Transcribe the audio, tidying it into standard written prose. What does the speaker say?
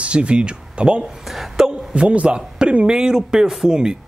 Vídeo, tá bom? Então vamos lá. Primeiro perfume.